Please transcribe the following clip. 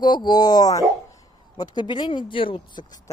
Го-го! Вот кобели не дерутся, кстати.